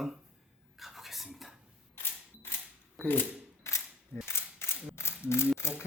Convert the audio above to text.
가보겠습니다. 오케이. 오케이.